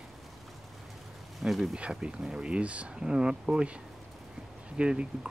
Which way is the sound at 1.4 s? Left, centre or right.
Centre.